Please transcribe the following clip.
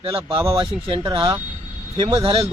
आपल्याला बाबा washing centre हा फेमस झालेला.